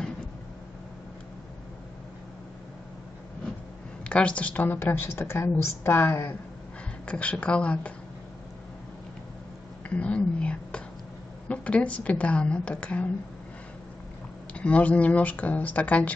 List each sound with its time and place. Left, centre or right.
4.0 s a woman's voice: centre
9.8 s a woman's voice: centre
14.5 s a woman's voice: centre